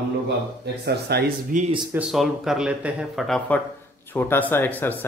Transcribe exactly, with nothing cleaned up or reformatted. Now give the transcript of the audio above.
हम लोग अब एक्सरसाइज भी इस पे सॉल्व कर लेते हैं फटाफट, छोटा सा एक्सरसाइज।